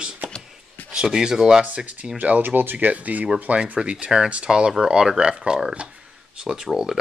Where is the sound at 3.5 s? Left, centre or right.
Right; by 6.8 s centre.